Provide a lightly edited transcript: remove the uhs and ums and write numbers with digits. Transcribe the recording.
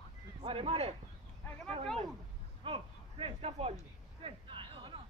Mare, mare! Ne manca uno! Oh, sì. Sta fogli. Sì. No, no.